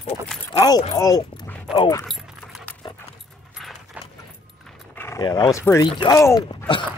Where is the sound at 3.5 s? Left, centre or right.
Centre.